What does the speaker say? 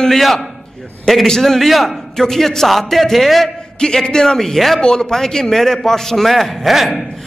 लिया, एक डिसीजन लिया, क्योंकि ये चाहते थे कि एक दिन हम यह बोल पाए कि मेरे पास समय है।